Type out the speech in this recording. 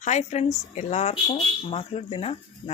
Hi friends, எல்லாருக்கும் மகளிர் தின.